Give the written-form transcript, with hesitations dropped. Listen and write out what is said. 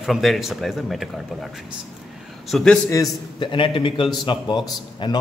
From there it supplies the metacarpal arteries. So this is the anatomical snuffbox, and